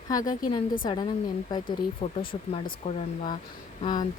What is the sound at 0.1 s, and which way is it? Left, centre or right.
A woman's voice, centre.